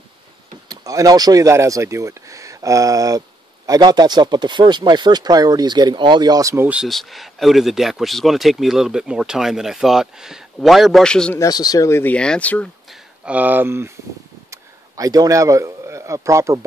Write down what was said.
And I'll show you that as I do it. I got that stuff, but my first priority is getting all the osmosis out of the deck, which is going to take me a little bit more time than I thought. Wire brush isn't necessarily the answer. I don't have a proper